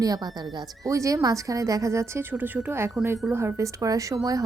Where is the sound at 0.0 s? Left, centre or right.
Right.